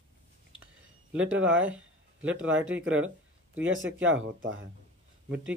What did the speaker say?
लेटराइटीकरण क्रिया से क्या होता है? मिट्टी।